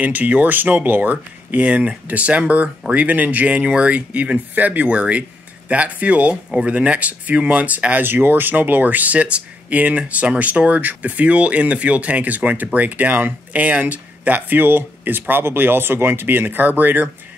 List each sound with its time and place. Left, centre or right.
0.0 s speech: right